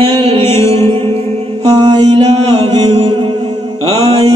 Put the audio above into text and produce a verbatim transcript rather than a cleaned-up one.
L U, I love you, I.